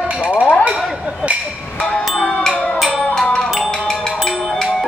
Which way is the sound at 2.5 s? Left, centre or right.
Left.